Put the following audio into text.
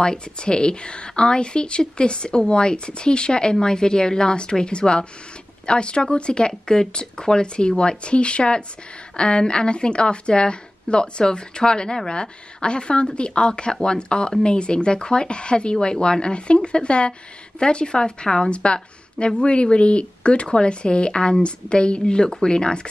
White tee. I featured this white t-shirt in my video last week as well. I struggled to get good quality white t-shirts, and I think after lots of trial and error, I have found that the Arket ones are amazing. They're quite a heavyweight one, and I think that they're £35, but they're really, really good quality and they look really nice.